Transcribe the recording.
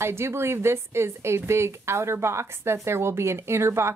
I do believe this is a big outer box, that there will be an inner box.